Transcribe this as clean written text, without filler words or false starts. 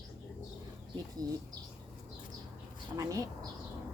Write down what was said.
วิธี ประมาณนี้